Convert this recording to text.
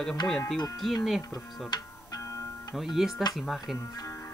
Que es muy antiguo. ¿Quién es, profesor? ¿No? Y estas imágenes.